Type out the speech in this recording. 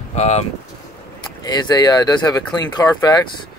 Does have a clean Carfax.